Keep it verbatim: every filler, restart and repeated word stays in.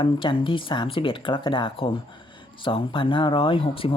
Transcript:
วันจันทร์ที่ สามสิบเอ็ด กรกฎาคม สองพันห้าร้อยหกสิบหก